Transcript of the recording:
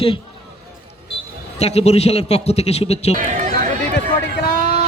তাকে বরিশালের পক্ষ থেকে শুভেচ্ছা।